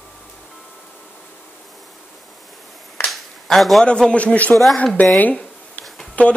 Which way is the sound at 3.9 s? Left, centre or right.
Left.